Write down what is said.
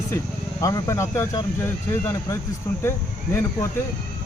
ఆమె పైన అత్యాచారం చేయడానికి ప్రయత్నిస్తుంటే నేను పోతే.